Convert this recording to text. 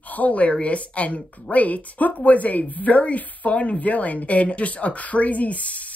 Hilarious and great. Hook was a very fun villain and just a crazy